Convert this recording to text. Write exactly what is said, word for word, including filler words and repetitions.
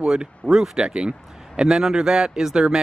Wood roof decking. And then under that is their